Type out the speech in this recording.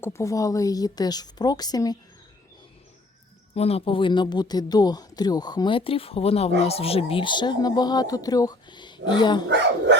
Купувала її теж в Проксимі. Вона повинна бути до 3 метрів. Вона в нас вже більше набагато 3. І я